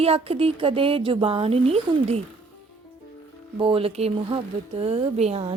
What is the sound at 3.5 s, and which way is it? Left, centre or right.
Speech, centre.